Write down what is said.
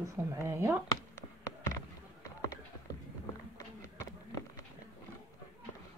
شوفوا معايا.